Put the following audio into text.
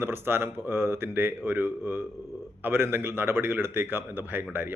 പ്രസ്ഥാനത്തിന്റെ ഒരു അവരെന്തെങ്കിലും നടപടികൾ എടുത്തേക്കാം എന്ന ഭയം കൊണ്ടായിരിക്കും.